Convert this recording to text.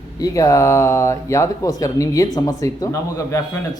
ಈಗ ಯಾವುದಕ್ಕೋಸ್ಕರ ನಿಮ್ಗೆ ಏನು ಸಮಸ್ಯೆ ಇತ್ತು? ನಮಗೆ ಬ್ಯಾಕ್ ಪೇನ್.